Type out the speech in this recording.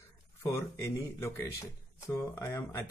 for any location. So I am at